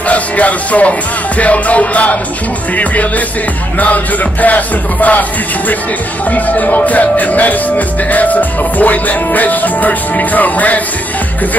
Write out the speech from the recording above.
Us gotta solve it. Tell no lie, the truth, be realistic. Knowledge of the past simplifies futuristic. Peace, Imhotep, and medicine is the answer. Avoid letting veggies you purchase become rancid. Cause